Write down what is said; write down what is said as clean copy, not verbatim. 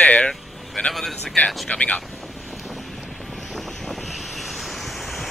There whenever there is a catch coming up.